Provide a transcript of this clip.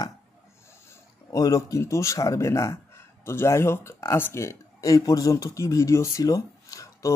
ওই রোগ কিন্তু সারবে না। তো যাই হোক, আজকে এই পর্যন্ত কি ভিডিও ছিল। তো।